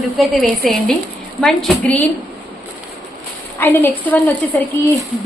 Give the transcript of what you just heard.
Look అయితే వేసేయండి. మంచి green. And next one వచ్చేసరికి.